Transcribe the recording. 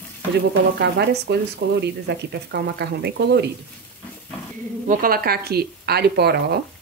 Hoje eu vou colocar várias coisas coloridas aqui pra ficar um macarrão bem colorido. Vou colocar aqui alho poró.